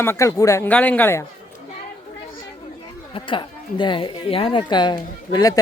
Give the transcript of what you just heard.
மக்கள் கூட எங்கால எங்காலையா அக்கா? இந்த யார் அக்கா வெள்ளத்தை?